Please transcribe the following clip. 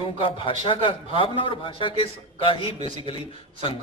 का, भाषा का, भावना और भाषा का ही बेसिकली संगम।